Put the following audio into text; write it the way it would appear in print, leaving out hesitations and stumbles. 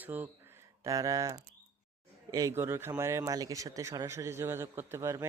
ইচ্ছুক তারা এই গরুর খামারের মালিকের সাথে সরাসরি যোগাযোগ করতে পারবে।